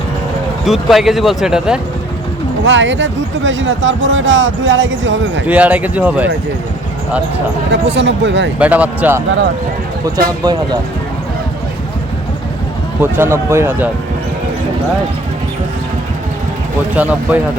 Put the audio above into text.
দুধ কয় কেজি বলছে এটাতে? ভাই, এটা দুধ তো বেশি না, তারপরে এটা 2-2.5 কেজি হবে ভাই। 2-2.5 কেজি হবে। জি ভাই, জি। আচ্ছা। এটা 95 ভাই। বেটা বাচ্চা? বেটা বাচ্চা। 95,000, 95,000, 95,000।